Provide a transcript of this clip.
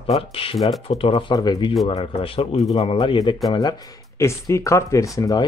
Kişiler, fotoğraflar ve videolar arkadaşlar, uygulamalar, yedeklemeler, SD kart verisini dahi.